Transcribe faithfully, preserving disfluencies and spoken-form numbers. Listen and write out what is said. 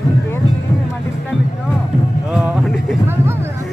Oh,